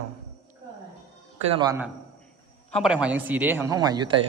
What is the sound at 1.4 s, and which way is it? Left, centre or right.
A man's voice, centre.